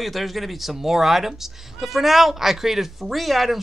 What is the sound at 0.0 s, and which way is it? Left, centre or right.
Speech, centre.